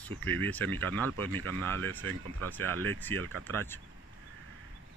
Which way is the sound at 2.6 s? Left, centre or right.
Right.